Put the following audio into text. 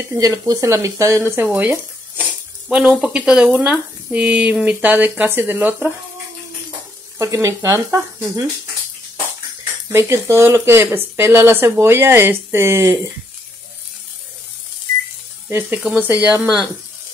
Yo le puse la mitad de una cebolla. Bueno, un poquito de una y mitad de casi del otra. Porque me encanta. Ven que todo lo que pela la cebolla, ¿cómo se llama?